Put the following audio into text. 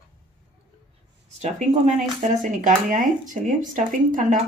Stuffing को मैंने इस तरह से निकाल लिया है। चलिए स्टफिंग ठंडा।